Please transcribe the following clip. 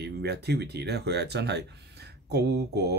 Reactivity 咧，佢係真係高過。